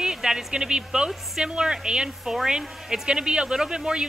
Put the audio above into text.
That is going to be both similar and foreign. It's going to be a little bit more unique.